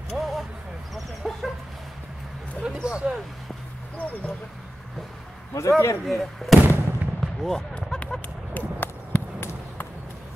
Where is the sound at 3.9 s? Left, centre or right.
Left.